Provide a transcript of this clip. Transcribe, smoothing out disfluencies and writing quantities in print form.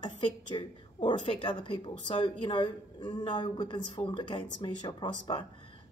affect you or affect other people. So, you know, no weapons formed against me shall prosper.